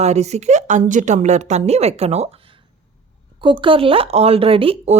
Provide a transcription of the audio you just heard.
அரிசிக்கு 5 டம்ளர் தண்ணி வைக்கணும். குக்கரில் ஆல்ரெடி